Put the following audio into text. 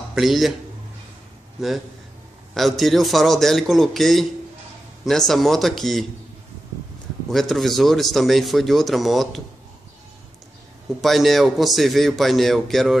Aprilia, né? Aí eu tirei o farol dela e coloquei nessa moto aqui. O retrovisores também foi de outra moto. O painel, conservei o painel que era